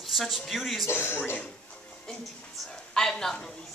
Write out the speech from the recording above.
Such beauty is before you. Indeed, sir. I have not the least.